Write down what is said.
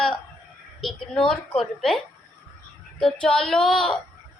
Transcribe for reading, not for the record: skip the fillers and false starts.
Ignore করবে। তো চলো।